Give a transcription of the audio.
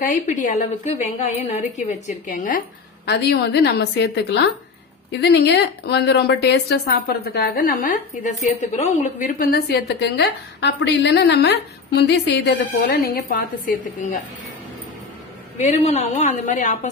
கைப்பிடி அளவுக்கு வெங்காயம் நறுக்கி வச்சிருக்கேங்க. அதையும் வந்து நம்ம சேர்த்துக்கலாம். இது நீங்க வந்து ரொம்ப டேஸ்டா சாப்பிடறதுக்காக நம்ம இதை சேர்த்துக்கிறோம். உங்களுக்கு விருப்பம் தான் சேர்த்துக்கோங்க. அப்படி இல்லைன்னா நம்ம முந்தி செய்தது போல நீங்க பார்த்து சேர்த்துக்குங்க. வெறுமனாவும் அந்த மாதிரி ஆப்பம்.